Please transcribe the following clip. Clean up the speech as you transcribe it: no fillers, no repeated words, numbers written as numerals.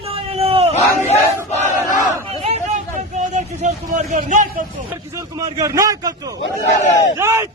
కిషోర్ కుమార్ గారి నాయకత్వం, కిషోర్ కుమార్ గారి నాయకత్వం. జై.